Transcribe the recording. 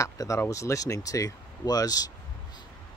Chapter that I was listening to was